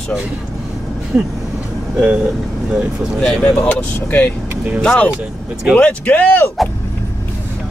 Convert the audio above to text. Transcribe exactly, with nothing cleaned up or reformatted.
Zo. Uh, nee, volgens mij. Nee, we hebben alles. Oké. Nou, Let's go. Let's go!